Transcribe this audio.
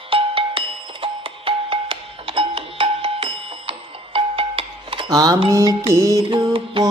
আমি কি রূপ।